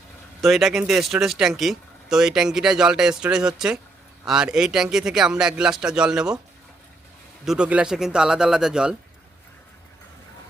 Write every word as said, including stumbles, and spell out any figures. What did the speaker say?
তো এটা কিন্তু স্টোরেজ ট্যাঙ্কি। তো এই ট্যাঙ্কিটায় জলটা স্টোরেজ হচ্ছে, আর এই ট্যাঙ্কি থেকে আমরা এক গ্লাসটা জল নেব। দুটো গ্লাসে কিন্তু আলাদা আলাদা জল।